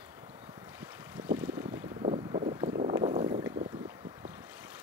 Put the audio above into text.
(no speech)